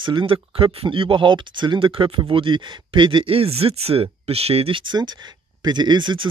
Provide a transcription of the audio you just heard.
Zylinderköpfen überhaupt, Zylinderköpfe, wo die PDE-Sitze beschädigt sind. PDE-Sitze